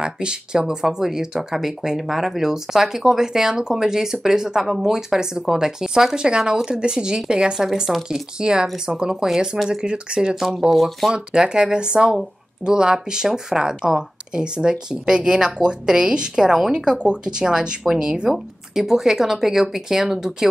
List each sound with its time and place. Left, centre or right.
0.0 s speech: right
10.7 s speech: centre
11.1 s speech: right
18.3 s speech: centre